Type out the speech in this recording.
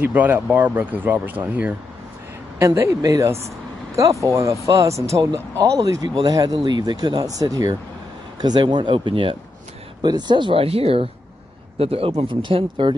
He brought out Barbara because Robert's not here. And they made a scuffle and a fuss and told all of these people they had to leave. They could not sit here because they weren't open yet. But it says right here that they're open from 10:30.